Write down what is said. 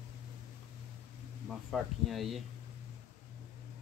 Uma faquinha aí.